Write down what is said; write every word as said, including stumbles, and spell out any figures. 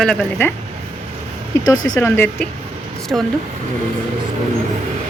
Available ಇದೆ. ಇದು ತೋರಿಸಿ ಸರ್ ಒಂದು ಎತ್ತಿ ಸ್ಟೋನ್ದು. ನೋಡಿ, ಇದೆಲ್ಲ ಸ್ಟೋನ್.